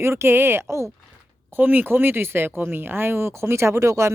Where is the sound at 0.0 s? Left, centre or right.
Right.